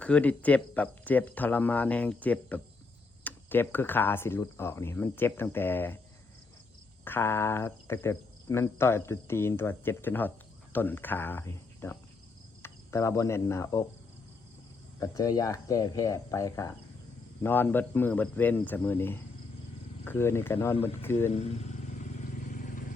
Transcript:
คืนนี้เจ็บแบบเจ็บทรมานแฮง เจ็บแบบเจ็บคือขาสิหลุดออกนี่ มันเจ็บตั้งแต่ขา ตั้งแต่มันต่อยตีน แต่ว่าเจ็บจนฮอดต้นขาพี้เนาะ แต่ว่าบ่แน่นหน้าอก ก็เจอยาแก้แพ้ไปค่ะ นอนเบิดมื้อเบิดเว็นจ้ะมื้อนี้ คืนนี้ก็นอนเบิดคืน